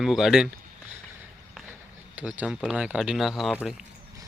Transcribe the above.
લીંબુ કાઢીને તો ચંપલ કાઢી નાખા આપણે.